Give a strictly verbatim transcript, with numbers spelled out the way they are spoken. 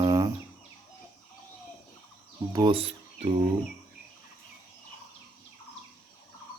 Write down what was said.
বস্তু।